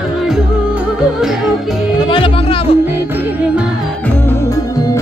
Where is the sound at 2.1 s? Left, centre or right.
Left.